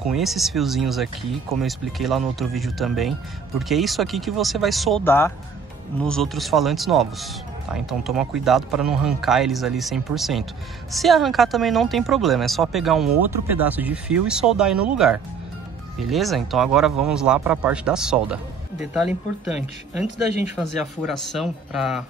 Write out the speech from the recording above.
Com esses fiozinhos aqui, como eu expliquei lá no outro vídeo também, porque é isso aqui que você vai soldar nos outros falantes novos, tá? Então toma cuidado para não arrancar eles ali 100%. Se arrancar também não tem problema, é só pegar um outro pedaço de fio e soldar aí no lugar. Beleza? Então agora vamos lá para a parte da solda. Detalhe importante, antes da gente fazer a furação para